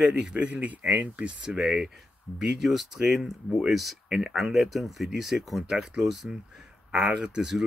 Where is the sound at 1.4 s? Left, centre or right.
Centre.